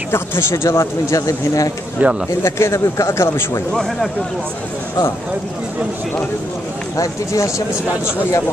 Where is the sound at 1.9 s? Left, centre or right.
Right.